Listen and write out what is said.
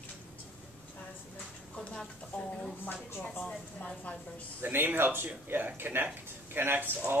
Connect all my fibers. The name helps you. Yeah, connect. Connects all.